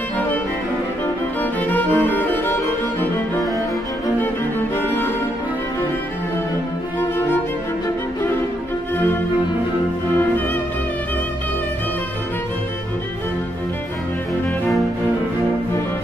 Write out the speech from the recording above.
(no speech)